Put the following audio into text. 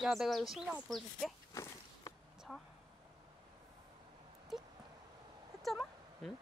야, 내가 이거 신기한 거 보여줄게. 자, 띡 했잖아? 응?